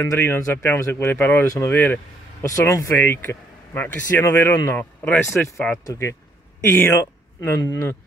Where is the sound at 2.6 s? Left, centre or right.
Left.